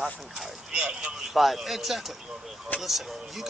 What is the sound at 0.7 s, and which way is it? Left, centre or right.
Speech, right.